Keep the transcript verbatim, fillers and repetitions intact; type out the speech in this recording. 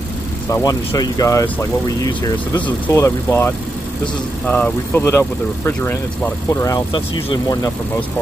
So I wanted to show you guys like what we use here. So this is a tool that we bought. This is, uh, we filled it up with a refrigerant. It's about a quarter ounce. That's usually more than enough for most cars.